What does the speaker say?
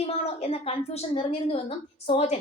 ആണോ എന്ന കൺഫ്യൂഷൻ നിറഞ്ഞിരുന്നുവെന്നും സോജൻ.